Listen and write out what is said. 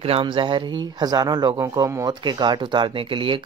ग्राम जहर ही हज़ारों लोगों को मौत के घाट उतारने के लिए।